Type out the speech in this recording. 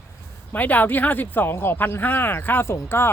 ไม้ดาวที่52ขอ1,500ค่าส่งก็